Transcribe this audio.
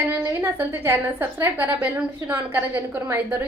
नवीन असेल तर channel subscribe करा, bell notification on करा, जेणेकरून माझी दररोज.